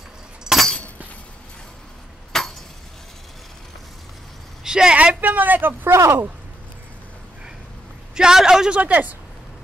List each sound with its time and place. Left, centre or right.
0.4 s a sound: centre
2.3 s a sound: centre
4.6 s a woman's voice: centre
4.9 s speech: right
8.1 s a man's voice: centre
8.7 s speech: right